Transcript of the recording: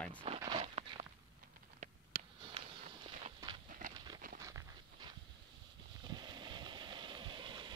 Eins.